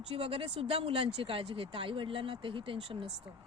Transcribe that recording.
वगैरे सुद्धा मुलांची काळजी घेतात. आई वडिलांना तेही टेन्शन नसतं.